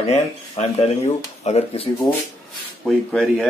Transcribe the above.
Again I am telling you, अगर किसी को कोई क्वेरी है।